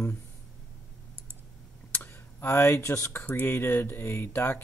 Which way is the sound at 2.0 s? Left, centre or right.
Left.